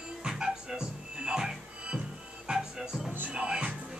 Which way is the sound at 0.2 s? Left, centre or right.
Centre.